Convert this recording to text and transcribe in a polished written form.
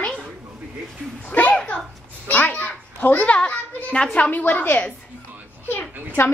Me? Come here. All right, hold it up. Now tell me what it is. Here. Tell me.